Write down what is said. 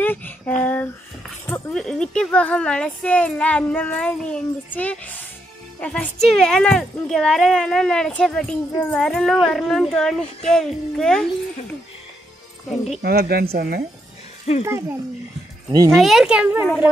விட்டு போக மனசே இல்லை, அந்த மாதிரி இருந்துச்சு. நான் ஃபஸ்ட்டு வேணாம், இங்கே வர வேணாம்னு நினச்சேன். பட் இங்கே வரணும் வரணும்னு தோணிக்கிட்டே இருக்கு. நன்றி. நல்லா டான்ஸ் ஆடினேன். ஃபயர் கேம்ப் எனக்கு.